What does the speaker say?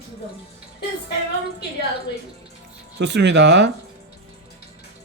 세 명끼리 하고 있. 좋습니다.